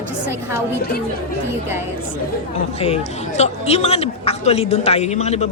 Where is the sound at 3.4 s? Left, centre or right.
Left.